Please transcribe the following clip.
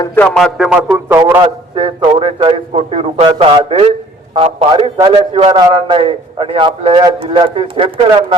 त्यांच्या माध्यमातून 1444 कोटी रुपयाचा आदेश हा पारित झाल्याशिवाय राहणार नाही आणि आपल्या या जिल्ह्यातील शेतकऱ्यांना.